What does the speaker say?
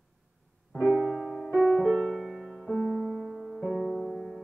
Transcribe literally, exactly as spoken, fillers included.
(no speech)